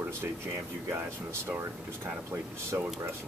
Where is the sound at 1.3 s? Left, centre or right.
Right.